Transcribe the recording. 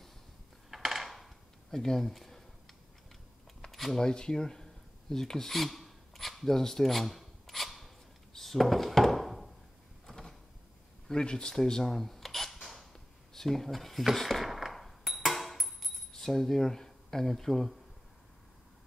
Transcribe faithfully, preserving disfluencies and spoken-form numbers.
Again, the light here, as you can see, doesn't stay on. So rigid stays on. See, I can just set it there and it will.